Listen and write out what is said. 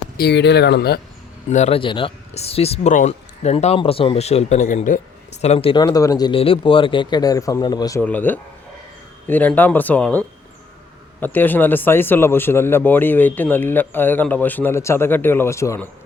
ഈ വീഡിയോയിൽ കാണുന്ന നിറജന സ്വിസ് ബ്രൗൺ രണ്ടാം പ്രസവം പശു വിൽപ്പനയ്ക്കുണ്ട്. സ്ഥലം തിരുവനന്തപുരം ജില്ലയിൽ പൂവാർ KK diary ഫാമിലാണ് പശു ഉള്ളത്. ഇത് രണ്ടാം പ്രസവമാണ്. അത്യാവശ്യം നല്ല സൈസുള്ള പശു, നല്ല ബോഡി വെയിറ്റ്, നല്ല അത് കണ്ട പശു, നല്ല ചതകട്ടിയുള്ള പശുവാണ്.